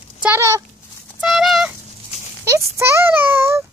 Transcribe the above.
Toto! Toto! It's Toto!